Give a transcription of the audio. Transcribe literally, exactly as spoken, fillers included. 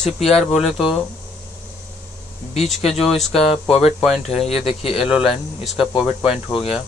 C P R बोले तो बीच के जो इसका पिवट पॉइंट है, ये देखिए येलो लाइन, इसका पिवट पॉइंट हो गया।